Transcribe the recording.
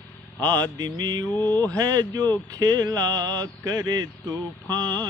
आदमी वो है जो खेला करे तूफान।